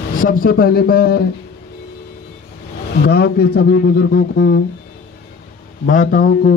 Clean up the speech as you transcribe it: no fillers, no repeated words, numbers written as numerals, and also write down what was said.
सबसे पहले मैं गांव के सभी बुजुर्गों को, माताओं को।